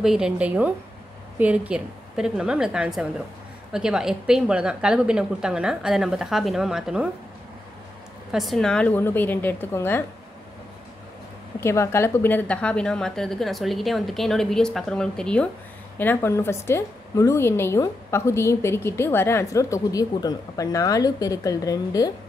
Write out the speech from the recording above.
By ரெண்டையும் பெருக்கிடணும். பெருக்கணும்னா நம்மளுக்கு answer வந்துடும். ஓகேவா? எப்பயும் போல தான் கலப்பு பின்னம் கொடுத்தாங்கன்னா அதை நம்ம தகா பின்னமாக மாற்றணும். ஃபஸ்ட்டு 4 1/2 எடுத்துக்கோங்க. ஓகேவா? கலப்பு பின்னத்தை தகா பின்னமாக மாற்றுறதுக்கு நான் சொல்லிக்கிட்டே வந்திருக்கேன். என்னோடய வீடியோஸ் பார்க்குறவங்களுக்கு தெரியும். என்ன பண்ணணும்? ஃபஸ்ட்டு முழு எண்ணையும் பகுதியையும் பெருக்கிட்டு வர ஆன்சரோட தொகுதியை கூட்டணும். அப்போ 4 பெருக்கல் 2.